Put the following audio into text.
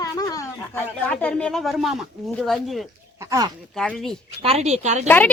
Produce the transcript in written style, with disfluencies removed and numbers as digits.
ஆனா காட்டெருமையெல்லாம் வருமாமா. இங்க வந்து கரடி. கரடி கரடி. கரடி.